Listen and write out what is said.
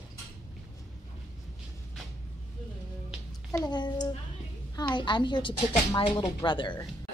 Hello. Hi, I'm here to pick up my little brother.